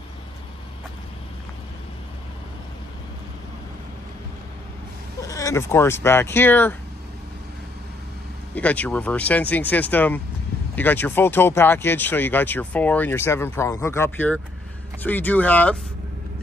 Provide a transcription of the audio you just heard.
And of course, back here, you got your reverse sensing system. You got your full tow package. So you got your 4 and your 7 prong hookup here. So you do have